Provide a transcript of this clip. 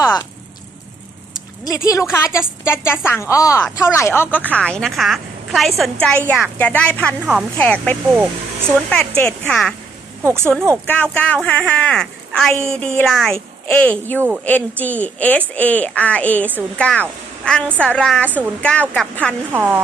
ที่ลูกค้าจะสั่งอ้อเท่าไหร่อ้อก็ขายนะคะ ใครสนใจอยากจะได้พันธุ์หอมแขกไปปลูก 087 ค่ะ 6069955 ID Line AUNGSARA 09อังสรา 09 กับพันหอ